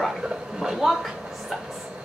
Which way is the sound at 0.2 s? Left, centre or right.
Centre.